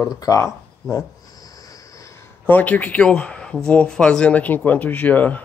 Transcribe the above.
Do carro, né? Então aqui o que que eu vou fazendo aqui enquanto o Jean